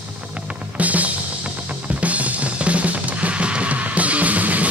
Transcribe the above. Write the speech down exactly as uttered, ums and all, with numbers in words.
(no speech)